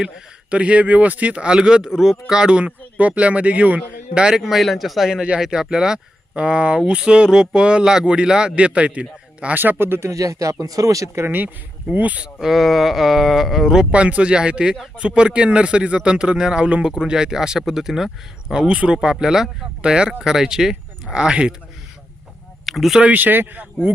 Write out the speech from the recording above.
तर हे व्यवस्थित अलगद रोप काढून टोपल्यामध्ये घेऊन डायरेक्ट महिलांच्या साह्यानं जे आहे ते आपल्याला ऊस रोप लागवडीला देता येतील. तर अशा पद्धतीने जे आहे ते आपण सर्व शेतकऱ्यांनी ऊस रोपांचं जे आहे ते सुपरकेन नर्सरीचं तंत्रज्ञान अवलंब करून जे आहे ते अशा पद्धतीनं ऊस रोपं आपल्याला तयार करायचे आहेत. दुसरा विषय.